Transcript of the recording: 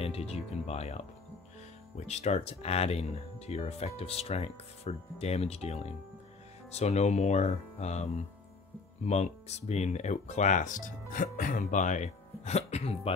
You can buy up, which starts adding to your effective strength for damage dealing. So no more monks being outclassed by